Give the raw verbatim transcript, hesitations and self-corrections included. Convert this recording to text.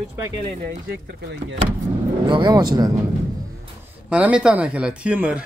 Uch поколение injektor qilingan. Bu yog'i ham ochiladi mana. Mana metan akalar, temir.